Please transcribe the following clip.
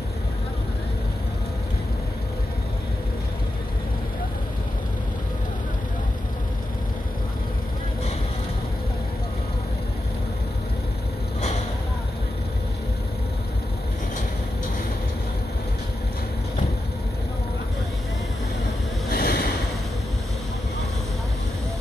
(no speech)